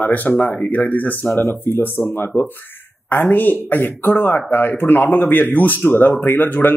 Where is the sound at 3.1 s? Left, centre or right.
Left.